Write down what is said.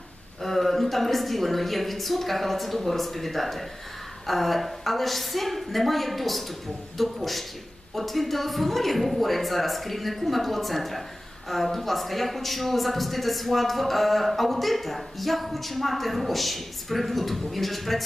Ну там розділено є в відсотках, але це довго розповідати. Але ж син не має доступу до коштів. От він телефонує, говорить зараз керівнику меблоцентра: "Будь ласка, я хочу запустити свого аудита, я хочу мати гроші з прибутку, він же ж працює.